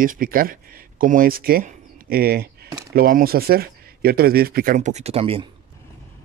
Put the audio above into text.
A explicar cómo es que lo vamos a hacer y ahorita les voy a explicar un poquito también.